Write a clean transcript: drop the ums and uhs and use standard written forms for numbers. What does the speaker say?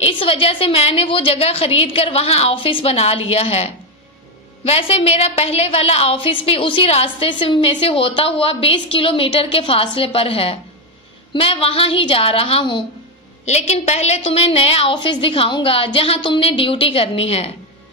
इस वजह से मैंने वो जगह खरीद कर वहां ऑफिस बना लिया है। वैसे मेरा पहले वाला ऑफिस भी उसी रास्ते से में से होता हुआ 20 किलोमीटर के फासले पर है। मैं वहां ही जा रहा हूँ, लेकिन पहले तुम्हें नया ऑफिस दिखाऊंगा जहां तुमने ड्यूटी करनी है।